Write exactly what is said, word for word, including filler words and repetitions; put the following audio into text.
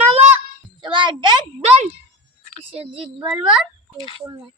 সবাই দেখবেন বিশ্বজিৎ বর্মন।